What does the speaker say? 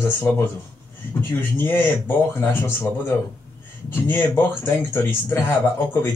Za slobodu. Či už nie je Boh našou slobodou? Či nie je Boh ten, ktorý strháva okovy?